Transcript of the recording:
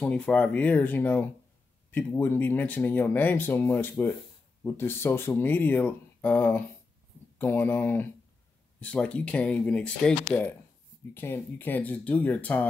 25 years, you know, people wouldn't be mentioning your name so much. But with this social media going on, it's like you can't even escape that. You can't just do your time.